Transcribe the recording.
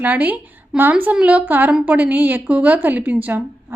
మాంసంలో కారం పొడిని ఎక్కువగా కలిపించాం.